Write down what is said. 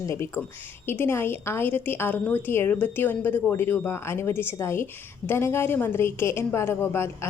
ലഭിക്കും. ഇതിനായി 1679 കോടി രൂപ അനുവദിച്ചതായി ധനകാര്യമന്ത്രി കെ.എൻ. ബാലഗോപാൽ.